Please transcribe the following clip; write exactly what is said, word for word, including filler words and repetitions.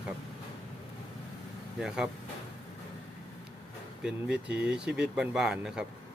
ครับ เนี่ยครับ เป็นวิถีชีวิตบ้านๆนะครับ